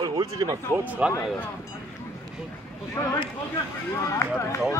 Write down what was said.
Hol sie dir mal kurz ran, Alter. Ja,